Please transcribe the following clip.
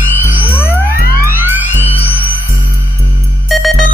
(no speech)